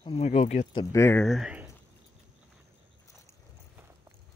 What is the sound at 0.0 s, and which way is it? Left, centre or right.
Speech, left.